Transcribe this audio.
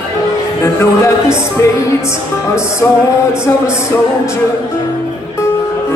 And I know that the spades are swords of a soldier.